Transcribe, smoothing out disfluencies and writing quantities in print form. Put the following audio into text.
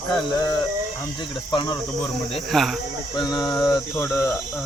काल आमच्या इकडेच पाळणार होतो बोरमध्ये, पण थोडं.